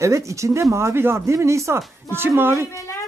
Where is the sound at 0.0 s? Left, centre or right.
Right.